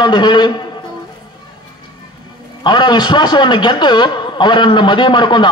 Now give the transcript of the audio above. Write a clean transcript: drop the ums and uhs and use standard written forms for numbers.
ಎಂದು ಹೇಳಿ ಅವರ ವಿಶ್ವಾಸವನ್ನು ಗೆದ್ದು ಅವರನ್ನು ಮದುವೆ ಮಾಡಿಕೊಂಡು.